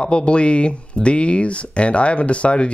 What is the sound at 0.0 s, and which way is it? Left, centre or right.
Speech, left.